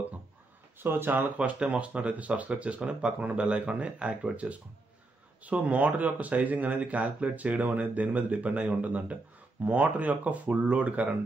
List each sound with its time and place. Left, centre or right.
0.7 s speech: right
1.4 s speech: centre